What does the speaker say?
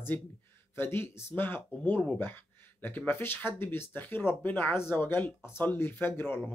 يعذبني. فدي اسمها أمور مباحة. لكن ما فيش حد بيستخير ربنا عز وجل أصلي الفجر ولا ما.